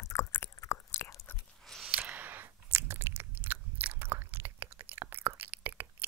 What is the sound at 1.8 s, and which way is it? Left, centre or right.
Chewing, centre.